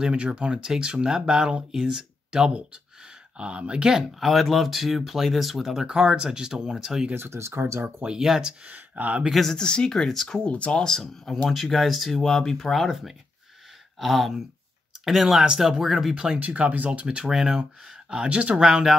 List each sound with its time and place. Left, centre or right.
0.0 s speech: centre
4.2 s speech: centre
7.2 s speech: right
8.2 s speech: centre
8.6 s speech: right
9.3 s speech: centre
9.6 s speech: centre
10.4 s speech: left
10.8 s speech: centre
15.8 s speech: centre
16.3 s speech: right
17.3 s speech: centre
18.1 s speech: right